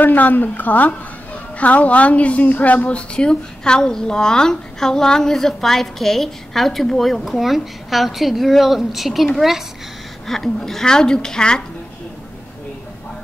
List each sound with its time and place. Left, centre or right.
0.0 s a woman's voice: left
3.2 s a woman's voice: centre